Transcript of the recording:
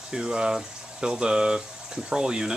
To build a control unit.